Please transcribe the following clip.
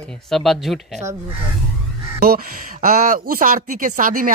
सब बात झूठ है। सब झूठ है। तो उस आरती के शादी में।